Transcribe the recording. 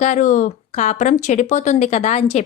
గారు కాపురం చెడిపోతుంది కదా అని చెప్పి.